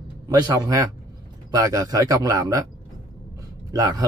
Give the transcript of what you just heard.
mới xong ha. Và khởi công làm đó là hơn.